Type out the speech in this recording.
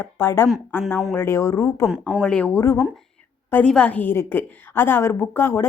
படம், அந்த அவங்களுடைய ரூபம், அவங்களுடைய உருவம் பதிவாகி இருக்குது. அதை அவர் புக்காக கூட.